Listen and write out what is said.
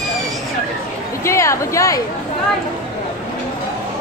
Bujay ah, Bujay.